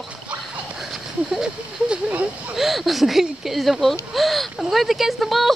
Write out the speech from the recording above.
I'm going to catch the ball. I'm going to catch the ball.